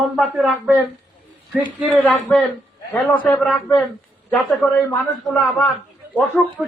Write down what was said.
মোমবাতি রাখবেন, ফিটকিরি রাখবেন, সেলোটেপ রাখবেন, যাতে করে এই মানুষগুলো আবার অসুখ।